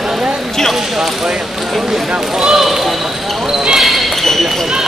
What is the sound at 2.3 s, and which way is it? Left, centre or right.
Speech, right.